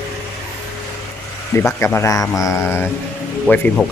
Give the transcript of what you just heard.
Đi bắt camera mà quay phim hụt.